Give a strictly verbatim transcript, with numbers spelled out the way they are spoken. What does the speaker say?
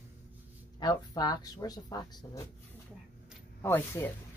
Outfoxed. Where's the fox in it? Oh, I see it.